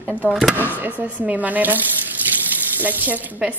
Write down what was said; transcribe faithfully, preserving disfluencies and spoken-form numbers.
Entonces esa es mi manera, la chef best.